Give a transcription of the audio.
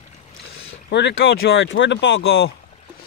Where'd it go, George? Where'd the ball go?